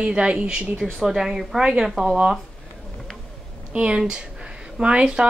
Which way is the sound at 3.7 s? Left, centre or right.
Centre.